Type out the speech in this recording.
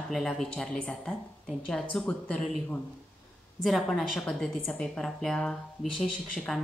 आपल्याला विचारले जातात, त्यांची अचूक उत्तरं लिहून जर आपण अशा पद्धतीचा पेपर आपल्या विषय शिक्षकांना.